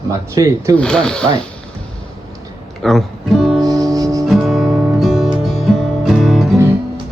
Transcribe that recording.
ມາ three two one ໄປ. ເອົາ.